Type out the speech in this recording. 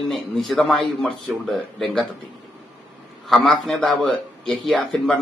നിശിതമായി വിമർശിച്ചുകൊണ്ട് രംഗത്തെത്തിയിരിക്കുന്നു. ഹമാസ് നേതാവ് യഹിയ സിൻവർ.